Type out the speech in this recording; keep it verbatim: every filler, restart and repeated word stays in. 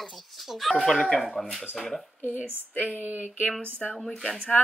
¿Qué fue lo que cuando empezó a llorar? Este, que hemos estado muy cansados.